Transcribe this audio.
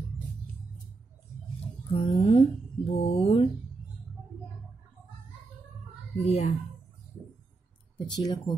ઘણું બોલ્યા. પછી લખો.